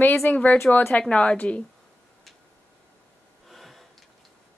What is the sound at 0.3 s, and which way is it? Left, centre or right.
Speech, left.